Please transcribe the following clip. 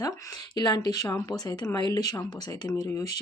ఇలాంటి షాంపూస్ అయితే, mild shampoos అయితే మీరు యూజ్.